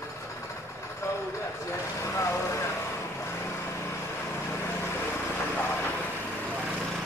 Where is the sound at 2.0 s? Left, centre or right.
Left.